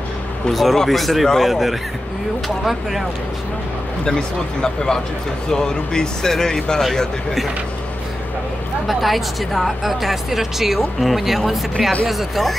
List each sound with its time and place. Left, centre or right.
0.5 s a woman's voice: centre
4.0 s speech: centre
8.8 s a woman's voice: centre